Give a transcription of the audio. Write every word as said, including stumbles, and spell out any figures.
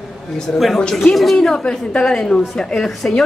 Bueno, ¿Quién vino a presentar la denuncia? El señor.